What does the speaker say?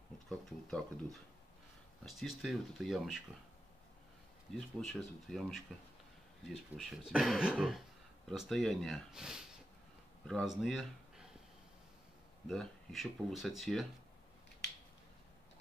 Вот как-то вот так идут остистые. Вот эта ямочка. Здесь получается, вот эта ямочка. Здесь получается. Видим, что расстояния разные. Да, еще по высоте.